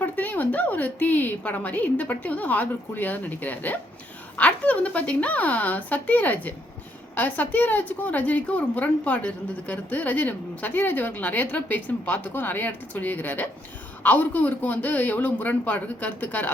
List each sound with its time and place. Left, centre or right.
0.0 s a woman's voice: left